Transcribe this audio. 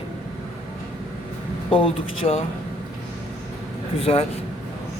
Oldukça güzel.